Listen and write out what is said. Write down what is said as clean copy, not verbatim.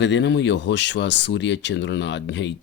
దినము యెహోషువ సూర్యచంద్రులను ఆజ్ఞ.